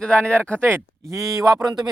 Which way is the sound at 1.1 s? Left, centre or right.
Right.